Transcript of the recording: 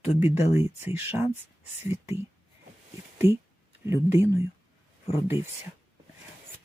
Тобі дали цей шанс світи, і ти людиною вродився. В